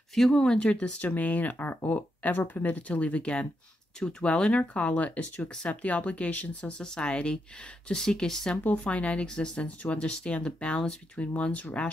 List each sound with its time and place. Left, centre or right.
0.1 s speech: centre